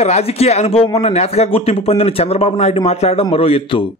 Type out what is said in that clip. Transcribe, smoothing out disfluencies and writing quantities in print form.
రాజకీయ అనుభవం ఉన్న నేతగా గుర్తింపు పొందిన చంద్రబాబు నాయుడు మాట్లాడడం మరో ఎత్తు.